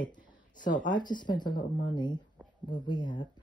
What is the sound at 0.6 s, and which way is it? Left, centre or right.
Speech, left.